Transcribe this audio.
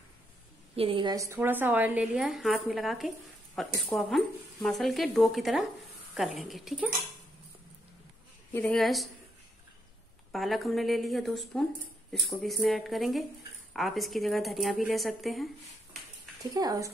ये देखिए गाइस, थोड़ा सा ऑयल ले लिया है हाथ में लगा के और इसको अब हम मसल के डो की तरह कर लेंगे, ठीक है। ये देखिए गाइस, पालक हमने ले ली है 2 स्पून, इसको भी इसमें ऐड करेंगे। आप इसकी जगह धनिया भी ले सकते हैं, ठीक है। और इसको